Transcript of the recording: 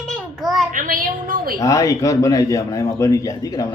આમાં એવું ન હોય. હા, એ ઘર બનાવી દે હમણાં, એમાં બની ગયા દીકરા.